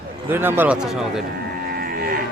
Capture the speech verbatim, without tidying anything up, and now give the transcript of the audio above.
দুই নাম্বার বাচ্চা সম্ভবত এটা।